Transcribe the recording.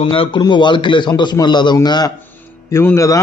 குடும்ப வாழ்க்கையில் சந்தோஷமாக இல்லாதவங்க, இவங்க தான்.